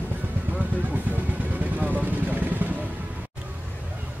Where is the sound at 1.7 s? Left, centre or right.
Right.